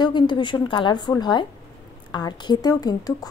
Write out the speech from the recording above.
কিন্তু ভীষণ কালারফুল হয় আর খেতেও কিন্তু খুব।